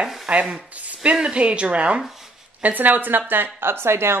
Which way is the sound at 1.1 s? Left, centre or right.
Right.